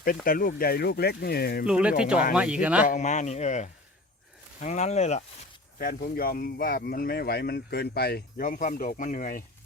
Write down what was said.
เป็นแต่ลูกใหญ่ลูกเล็กนี่ ลูกเล็กที่เจาะออกมาอีกอะนะ ที่เจาะออกมานี่เออ ทั้งนั้นเลยล่ะ แฟนผมยอมว่ามันไม่ไหวมันเกินไป ยอมความโดกมันเหนื่อย